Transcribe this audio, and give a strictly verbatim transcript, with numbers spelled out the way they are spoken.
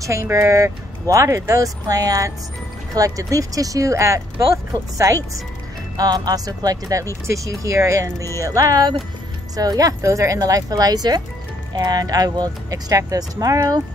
Chamber, watered those plants, collected leaf tissue at both sites, um, also collected that leaf tissue here in the lab. So yeah, those are in the Lifelizer, and I will extract those tomorrow.